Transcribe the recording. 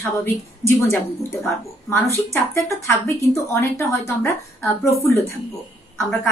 স্বাভাবিক জীবনযাপন করতে পারবো। মানসিক চাপ তো একটা থাকবে, কিন্তু অনেকটা হয়তো আমরা প্রফুল্ল থাকবো, আমরা।